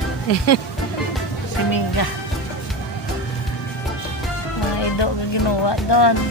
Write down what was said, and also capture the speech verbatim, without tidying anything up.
Si Miga. Mga ido ginawa doon.